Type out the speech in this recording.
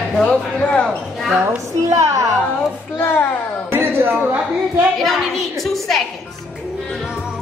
Go slow. Go slow. Go slow. I did that. It only need 2 seconds.